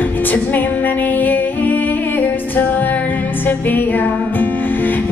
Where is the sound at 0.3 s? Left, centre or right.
Left.